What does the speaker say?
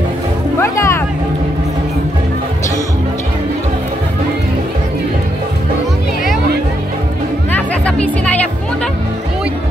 Cuidado! Nossa, essa piscina aí é funda? Muito.